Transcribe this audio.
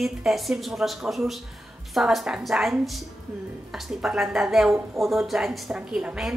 Cims Borrascosos fa bastants anys, estic parlant de 10 o 12 anys tranquil·lament.